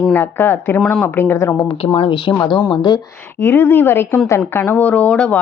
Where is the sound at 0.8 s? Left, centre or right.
Centre.